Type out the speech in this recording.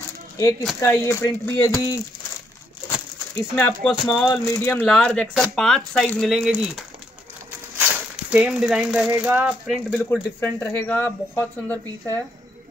एक इसका ये प्रिंट भी है जी। इसमें आपको small, medium, large, XL 5 size मिलेंगे जी। सेम डिजाइन रहेगा, प्रिंट बिल्कुल डिफरेंट रहेगा। बहुत सुंदर पीस है।